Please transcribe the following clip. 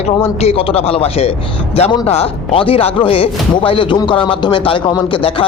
রহমানকে কতটা ভালোবাসে, যেমনটা অধীর আগ্রহে মোবাইলে জুম করার মাধ্যমে তারেক রহমানকে দেখা।